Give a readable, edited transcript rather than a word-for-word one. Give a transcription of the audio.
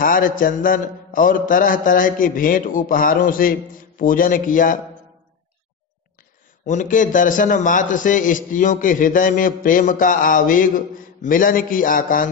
हार, चंदन और तरह तरह के भेंट उपहारों से पूजन किया। उनके दर्शन मात्र से स्त्रियों के हृदय में प्रेम का आवेग, मिलन की आकांक्षा।